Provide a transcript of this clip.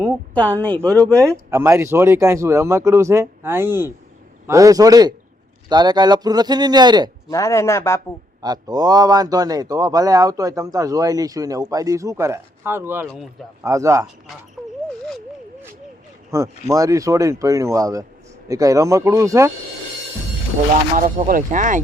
મૂકતા નહીં, બરોબર? આ મારી સોડી કાંઈ શું રમકડું છે? હા ઈ. એ સોડી, તારે કાંઈ લફરું નથી ને ન્યાય રે? ના રે ના બાપુ. હા તો વાંધો નહીં, તો ભલે આવતો હોય, તમ તાર જોઈ લઈશું ને ઉપાય શું કરે. સારું હાલો, હું જાઉં. હા જા. મારી છોડીને પૈણું આવે એ કઈ રમકડું છે? બોલો, આ મારો છોકરો ક્યાં?